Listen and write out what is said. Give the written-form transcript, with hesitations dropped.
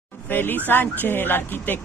Félix Sánchez, el arquitecto.